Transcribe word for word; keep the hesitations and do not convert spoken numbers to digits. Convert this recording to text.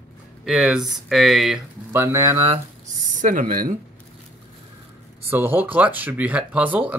Is a banana cinnamon. So the whole clutch should be het puzzle.